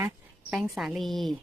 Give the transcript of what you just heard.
แป้งสาลี